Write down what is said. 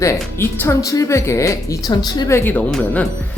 2700에 2700이 넘으면은